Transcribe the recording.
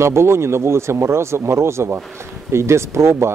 На Оболоні, на вулиці Морозова, йде спроба.